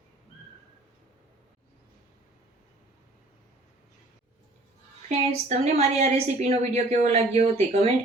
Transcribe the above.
friends, તમને મારી આ રેસીપીનો વિડીયો કેવો લાગ્યો તે કમેન્ટ